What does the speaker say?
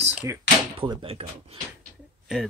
Here, pull it back out.